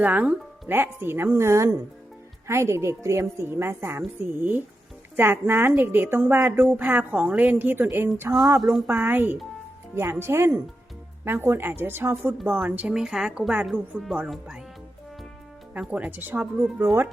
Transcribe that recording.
อง และสีน้ำเงิน ให้เด็กๆเตรียมสีมา3สี จากนั้นเด็กๆต้องวาดรูปภาพของเล่นที่ตนเองชอบลงไป อย่างเช่น บางคนอาจจะชอบฟุตบอลใช่ไหมคะ ก็วาดรูปฟุตบอลลงไป บางคนอาจจะชอบรูปรถ